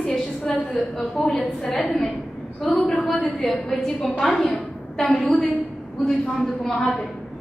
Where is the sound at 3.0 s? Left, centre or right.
Centre.